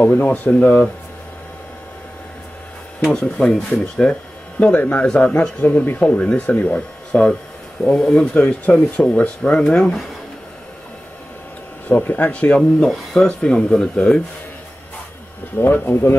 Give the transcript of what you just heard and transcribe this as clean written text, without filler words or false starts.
We're nice and clean finish there. Not that it matters that much because I'm going to be hollowing this anyway. So what I'm going to do is turn my tool rest round now. So I can actually, I'm not. First thing I'm going to do is, right, I'm going